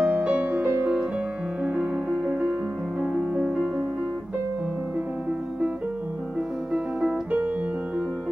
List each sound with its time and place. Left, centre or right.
0.0 s music: right
6.7 s music: right